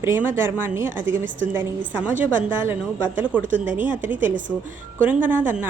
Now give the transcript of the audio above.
ప్రేమ ధర్మాన్ని అధిగమిస్తుందని, సమాజ బంధాలను బద్దలు కొడుతుందని అతనికి తెలుసు. కురంగనాథ్ అన్నాడు.